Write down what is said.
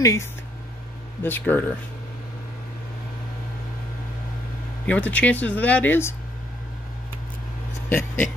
Underneath this girder. You know what the chances of that is?